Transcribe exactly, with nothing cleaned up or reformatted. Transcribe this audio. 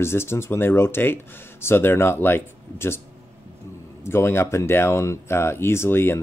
Resistance when they rotate, so they're not like just going up and down uh, easily, and